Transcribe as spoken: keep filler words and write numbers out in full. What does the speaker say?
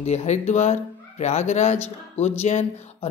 Haridwar, Prayagraj, Ujjain और।